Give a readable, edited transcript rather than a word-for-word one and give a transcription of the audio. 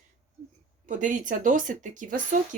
Подивіться, досить такі високі.